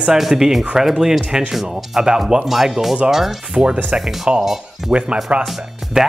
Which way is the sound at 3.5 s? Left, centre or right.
Right.